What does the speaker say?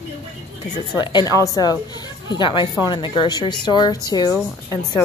Because it's like, and also he got my phone in the grocery store too, and so